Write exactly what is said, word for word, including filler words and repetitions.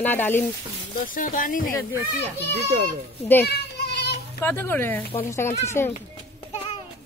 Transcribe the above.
না ডালিম দে। কত করে? পঞ্চাশ টাকা আনছিস।